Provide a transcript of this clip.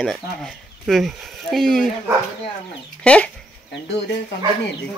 ഏ? രണ്ടും ഒരു കമ്പനിയല്ലേ?